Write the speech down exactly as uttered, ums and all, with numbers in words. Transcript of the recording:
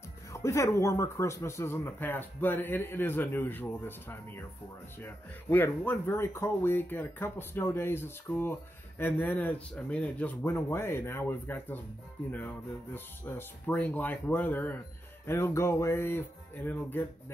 We've had warmer Christmases in the past, but it, it is unusual this time of year for us, yeah. We had one very cold week, had a couple snow days at school, and then it's, I mean, it just went away. Now we've got this, you know, this, uh, spring-like weather, and it'll go away, and it'll get